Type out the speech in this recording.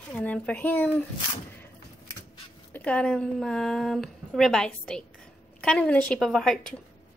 And then for him, I got him ribeye steak. Kind of in the shape of a heart too.